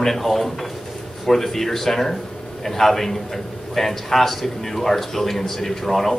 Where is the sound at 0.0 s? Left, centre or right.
Centre.